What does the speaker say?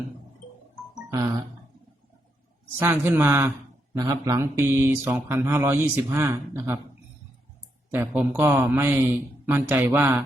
สร้างขึ้นมานะครับหลังปี 2525 นะครับ แต่ผมก็ไม่มั่นใจว่า